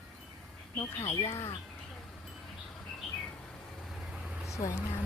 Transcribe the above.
นกหายาก สวยงาม